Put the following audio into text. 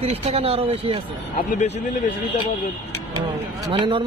30 টাকা না আরো বেশি আছে? আপনি বেশি নিলে বেশি নিতে পারবেন। মানে।